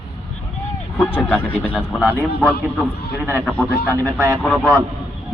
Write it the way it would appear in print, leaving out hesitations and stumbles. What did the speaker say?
খুঁজছেন কাকে দিবেন নাজমুল আলিম, বল কিন্তু কেড়ে নেওয়ার একটা প্রচেষ্টা, আলিমের পায়ে এখনো বল।